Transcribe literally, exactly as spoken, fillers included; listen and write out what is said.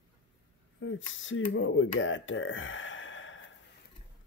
Let's see what we got there.